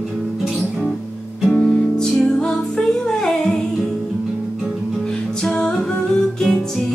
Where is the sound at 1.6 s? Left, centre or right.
Centre.